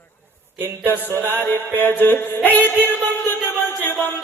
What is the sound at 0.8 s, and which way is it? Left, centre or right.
Music, left.